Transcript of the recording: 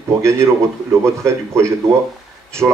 Pour gagner le retrait du projet de loi sur la